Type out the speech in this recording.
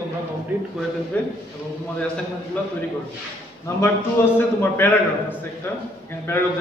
তোমরা কমপ্লিট করে ফেলবে এবং তোমাদের অ্যাসাইনমেন্টগুলো তৈরি করবে। নাম্বার 2 আছে তোমার প্যারাগ্রাফ আছে একটা, এখানে প্যারাগ্রাফ।